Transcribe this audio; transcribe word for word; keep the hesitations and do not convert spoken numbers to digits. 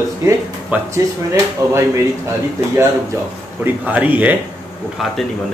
बज के पच्चीस मिनट और भाई मेरी थाली तैयार। रुक जाओ, थोड़ी भारी है, उठाते नहीं बने।